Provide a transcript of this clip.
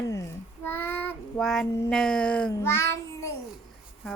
วัน วันหนึ่ง วันหนึ่ง